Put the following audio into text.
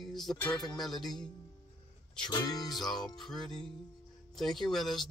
The perfect melody. Trees all pretty. Thank you, LSD.